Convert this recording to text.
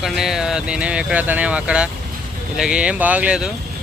నేనేం ఎక్కడ తనేం అక్కడ, ఇలాగ ఏం బాగలేదు.